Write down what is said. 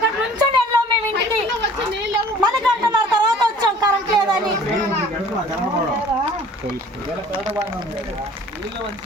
ఇక్కడ నుంచి వెళ్ళాం మేము ఇంటికి. మళ్ళీ గంటన్నర తర్వాత వచ్చాం కరెంట్ లేదని.